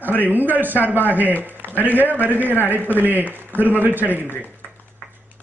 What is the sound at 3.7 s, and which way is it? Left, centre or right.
Speech, right.